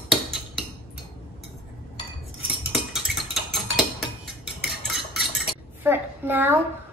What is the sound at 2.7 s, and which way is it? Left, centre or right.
Cutlery, centre.